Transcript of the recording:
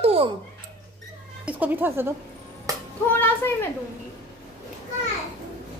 तुम इसको भी थोड़ा सा दो। थोड़ा सा ही मैं दूंगी।